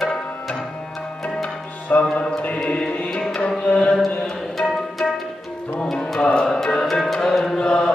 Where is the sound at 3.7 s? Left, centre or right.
Left.